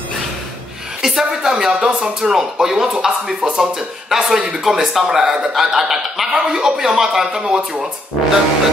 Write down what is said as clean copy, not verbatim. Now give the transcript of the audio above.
It's every time you have done something wrong or you want to ask me for something, that's when you become a stammerer. My friend, you open your mouth and tell me what you want.